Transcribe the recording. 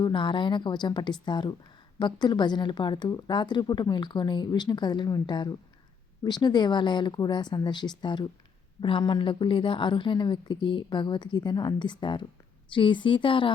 నారాయణ కవచం పఠిస్తారు. భక్తులు భజనలు పాడుతూ రాత్రిపూట మేల్కొని విష్ణు కథలను వింటారు. విష్ణు దేవాలయాలు కూడా సందర్శిస్తారు. బ్రాహ్మణులకు లేదా అర్హులైన వ్యక్తికి భగవద్గీతను అందిస్తారు. శ్రీ.